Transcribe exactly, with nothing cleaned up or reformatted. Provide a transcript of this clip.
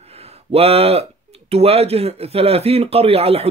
وتواجه ثلاثين قرية على.